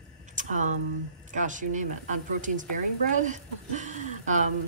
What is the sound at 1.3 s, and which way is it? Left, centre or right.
A woman's voice, right.